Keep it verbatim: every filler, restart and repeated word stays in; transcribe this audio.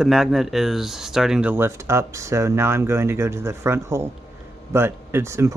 The magnet is starting to lift up, so now I'm going to go to the front hole, but it's important.